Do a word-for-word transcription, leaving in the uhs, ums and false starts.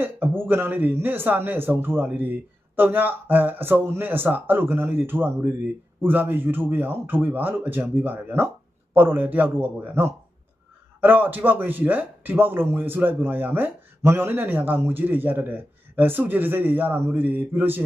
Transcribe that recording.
အပူးဂဏန်းလေးတွေနှစ်အစနှစ်အစုံထိုးတာလေးတွေတုံညအဲအစုံနှစ်အစအဲ့လိုဂဏန်းလေးတွေထိုးတာမျိုးလေးတွေဦးစားပေးရွေးထိုးပေးအောင်ထိုးပေးပါလို့အကြံပေးပါတယ်ဗျာနော်။ပေါက်တော့လည်းတယောက်တော့ပေါ့ဗျာနော်။အဲ့တော့ထီပေါက်ခွင့်ရှိတယ်ထီပေါက်ကလုံးငွေအစုလိုက်ပြုံလိုက်ရမယ်။မမျော်လင့်တဲ့နေရာကငွေကြေးတွေရတတ်တယ်။အဲစုကြေးတစိမ့်တွေရတာမျိုးလေးတွေပြီးလို့ရှိ